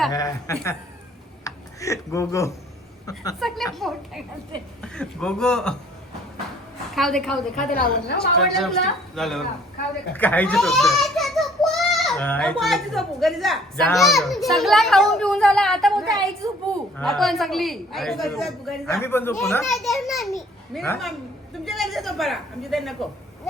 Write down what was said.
गो गो. सगळे पोट घालते. गो गो. खाऊ दे, खाऊ दे, खाऊ दे. आवडलं आवडलं तुला? झालं. हा, खाऊ दे. काय झोपतं? नको, आजी झोपू, घरी जा. जा जा. सगळा खाऊन पिऊन झाला, आता बोलते आईची झोपू आपण सगळी. नको, घरी जा तू, घरी जा. आम्ही पण झोपू ना. मी हा? तुमच्या घरी जा झोपायला, आमच्या घरी नको.